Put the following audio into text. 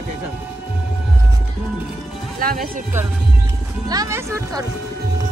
ला मैं शूट करूँ, ला मैं शूट करूँ।